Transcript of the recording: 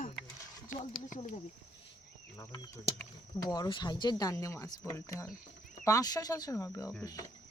জল দিলে চলে যাবে। বড় সাইজের দান্নে মাছ বলতে হবে, 500-700 হবে অবশ্যই।